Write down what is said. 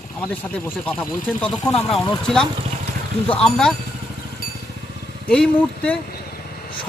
আমাদের সাথে বসে কথা বলছেন, ততক্ষণ আমরা অনড় ছিলাম। কিন্তু আমরা এই মুহূর্তে।